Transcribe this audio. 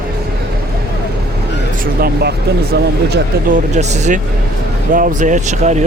Evet, şuradan baktığınız zaman bu cadde doğruca sizi Ravza'ya çıkarıyor.